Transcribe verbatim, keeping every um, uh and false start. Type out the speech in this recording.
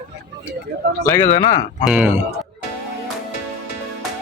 লাগে যায় না। হুম।